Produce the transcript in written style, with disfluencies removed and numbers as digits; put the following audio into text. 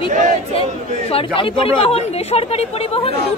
সরকারি পরিবহন, বেসরকারি পরিবহন।